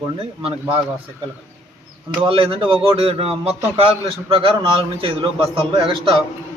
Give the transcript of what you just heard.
మనకు బాగా వస్తాయి పిలకలు. అందువల్ల ఏంటంటే ఒక్కొక్కటి మొత్తం కాల్కులేషన్ ప్రకారం 4 నుంచి 5 బస్తాల్లో ఎక్స్ట్రా.